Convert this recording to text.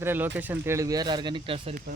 ಅಂದರೆ ಲೋಕೇಶ್ ಅಂತ ಹೇಳಿ, VR organic nursery.